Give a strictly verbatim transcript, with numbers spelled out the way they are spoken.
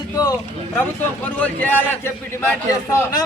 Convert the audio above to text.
ప్రభుత్వం కొనుగోలు చేయాలని చెప్పి డిమాండ్ చేస్తా ఉన్నాం.